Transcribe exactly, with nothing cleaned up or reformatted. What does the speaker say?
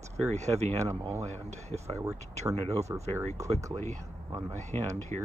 It's a very heavy animal, and if I were to turn it over very quickly on my hand here,